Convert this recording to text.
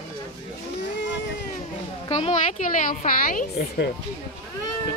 Como é que o leão faz?